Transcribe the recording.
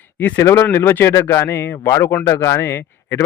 ఈ సెలవులను నిల్వ చేయడం కానీ వాడుకుంటం కానీ.